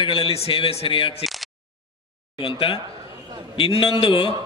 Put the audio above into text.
ಸೇವೆ ಸರಿಯಾಗಿ ಅಂತ. ಇನ್ನೊಂದು.